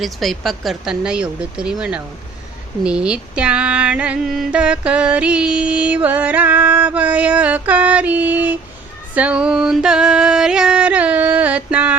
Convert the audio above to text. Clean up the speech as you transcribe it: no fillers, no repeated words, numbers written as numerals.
स्वयंपाक करताना एवढं तरी म्हणावं. नित्यानंद करी वराभय करी सौंदर्य रत्ना.